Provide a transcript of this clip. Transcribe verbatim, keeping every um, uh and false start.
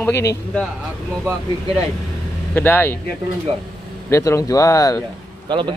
Begini? Enggak, aku mau bawa pergi kedai. Kedai. Dia tolong jual. Dia tolong jual. Ya. Kalau